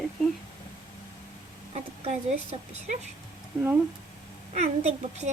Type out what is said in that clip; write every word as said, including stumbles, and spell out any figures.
A ty pokazujesz, co piszesz? No. A, no tak, bo przecież.